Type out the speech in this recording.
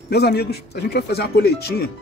Meus amigos, a gente vai fazer uma colheitinha.